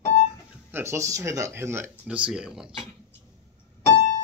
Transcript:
Alright, so let's just try hitting the CA once.